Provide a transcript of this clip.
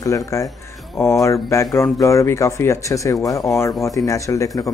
Colour का है और बैकग्राउंड ब्लर भी काफ़ी अच्छे से हुआ है और बहुत ही नेचुरल देखने को।